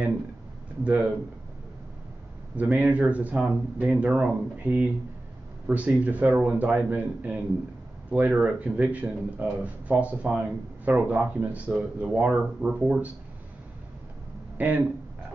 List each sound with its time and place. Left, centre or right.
0.8 s speech: right
2.5 s speech: centre
14.6 s speech: right